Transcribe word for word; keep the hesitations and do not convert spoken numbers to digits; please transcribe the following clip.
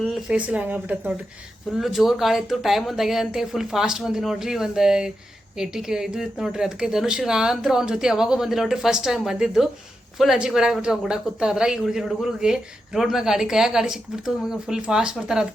Full face ಎಲ್ಲ ಹಂಗಾಗ್ಬಿಟ್ಟೈತೆ ನೋಡ್ರಿ. Full ಜೋರು ಗಾಳಿ ಇತ್ತು. ಟೈಮ್ ಒಂದು ಆಗ್ಯದ ಅಂತೇಳಿ ಫುಲ್ ಫಾಸ್ಟ್ ಬಂದು ನೋಡ್ರಿ. ಒಂದು ಏಟಿ ಕೆ ಇದು ಇತ್ತು ನೋಡ್ರಿ. ಅದಕ್ಕೆ ಧನುಷ್ ನಾ ಅಂತೂ ಅವ್ನ ಜೊತೆ ಯಾವಾಗೂ ಬಂದಿಲ್ಲ ನೋಡ್ರಿ, ಫಸ್ಟ್ ಟೈಮ್ ಬಂದಿದ್ದು. ಫುಲ್ ಅಂಜಿಕೆ ಬರಾಕ್ಬಿಟ್ರು ಅವ್ನು ಕೂಡ ಕೂತಾದ್ರ. ಈ ಹುಡುಗಿ ಹುಡುಗರಿಗೆ ರೋಡ್ ಮ್ಯಾಗ ಗಾಡಿ, ಕೈಯಾಗ ಗಾಡಿ ಸಿಕ್ಬಿಡ್ತು, ಫುಲ್ ಫಾಸ್ಟ್ ಬರ್ತಾರೆ.